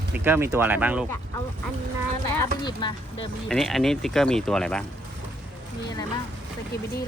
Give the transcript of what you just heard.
ติ๊กเกอร์มีตัวอะไรบ้างลูก จะเอาอันนั้น เอาไหนเอาไปหยิบมา เดินไปหยิบ อันนี้ติ๊กเกอร์มีตัวอะไรบ้าง มีอะไรบ้าง Skibidi.